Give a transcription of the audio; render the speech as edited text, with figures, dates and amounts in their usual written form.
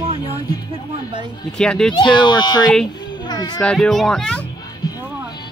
One, you only get to pick one, buddy. You can't do two or three. You just got to do it once. Hold on.